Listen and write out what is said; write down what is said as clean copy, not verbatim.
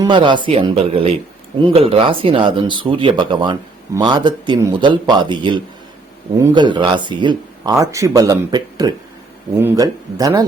சிம்ம ராசி அன்பர்களே, உங்கள் ராசிநாதன் சூரிய பகவான் மாதத்தின் முதல் பாதியில் உங்கள் ராசியில் ஆட்சி பலம் பெற்று உங்கள் தன